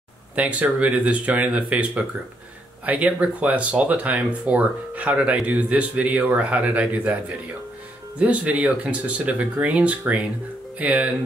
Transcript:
Thanks everybody that's joining the Facebook group. I get requests all the time for how did I do this video or how did I do that video. This video consisted of a green screen and